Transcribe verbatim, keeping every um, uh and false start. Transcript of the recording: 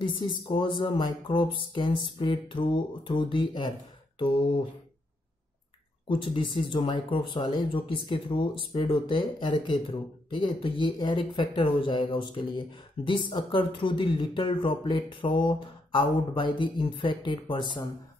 Disease cause microbes can spread through through the air. तो कुछ disease जो microbes वाले जो किसके थ्रू स्प्रेड होते हैं, एयर के थ्रू, ठीक है। तो ये एयर एक फैक्टर हो जाएगा उसके लिए। This occur through the little droplet throw out by the infected person.